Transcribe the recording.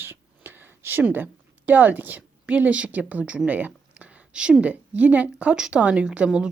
Şimdi geldik birleşik yapılı cümleye. Şimdi yine kaç tane yüklem olacak?